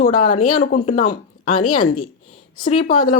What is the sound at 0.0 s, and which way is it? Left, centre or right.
Speech, left.